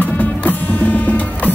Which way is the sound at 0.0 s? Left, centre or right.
Left.